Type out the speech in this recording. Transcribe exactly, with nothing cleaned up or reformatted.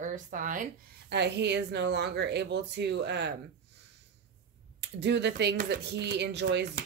Earth sign. Uh, he is no longer able to um, do the things that he enjoys.